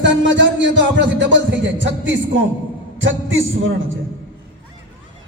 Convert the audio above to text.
રાજસ્થાનમાં જાઓ ને તો આપણાથી ડબલ થઈ જાય. 36 કોમ, 36 વર્ણ છે.